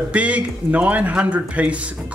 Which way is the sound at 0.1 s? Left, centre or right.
Centre.